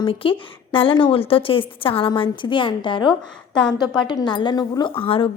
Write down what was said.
నల్ల నువ్వులతో చేస్తే చాలా మంచిది అంటారు. దాంతోపాటు నల్ల నువ్వులు ఆరోగ్య.